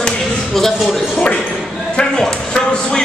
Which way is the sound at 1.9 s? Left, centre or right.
Centre.